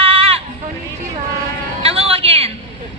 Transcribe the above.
Hello again.